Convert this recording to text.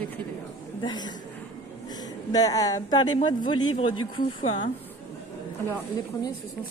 J'écris d'ailleurs. Parlez-moi de vos livres du coup. Hein. Alors, les premiers, ce sont